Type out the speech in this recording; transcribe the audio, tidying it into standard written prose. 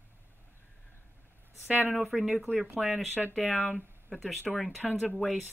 San Onofre nuclear plant is shut down, but they're storing tons of waste.